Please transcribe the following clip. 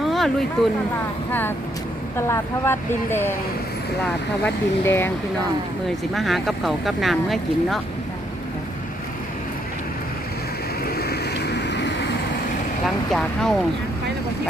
ลุยตุน ตลาดค่ะ ตลาดพระวัดดินแดง ตลาดพระวัดดินแดงพี่น้องมือสิมาหากับเขาวกับน้ำเมื่อกินเนาะ หลังจากเฮา